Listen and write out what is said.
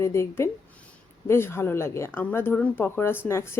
দেখবেন, বেশ ভালো লাগে। আমরা ধরুন পকোড়া স্ন্যাক্সে।